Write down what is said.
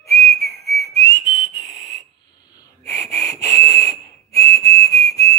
(no speech)